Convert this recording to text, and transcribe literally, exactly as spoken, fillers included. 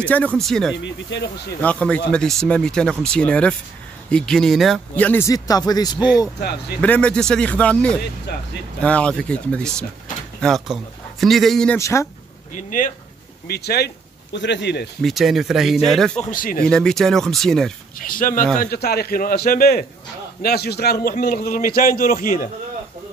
مئتين وخمسين ألف. مئتين وخمسين. هاكم يتما ذي السما مئتين وخمسين ألف يجينينا يعني زيد طاف هذا يسبو بلا ما ديس هذه يخضع النير. ها عافيك يتما ذي السما. ها قوم ثني ذا ينا مشحال؟ يني مئتين وثلاثين ألف. مئتين وثلاثين ألف. هنا مئتين وخمسين ألف. حسام ما كان تاريخي اسامي ناس يصدغ محمد نقدر مئتين دورو خينا.